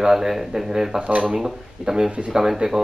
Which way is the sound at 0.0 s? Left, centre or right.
Centre.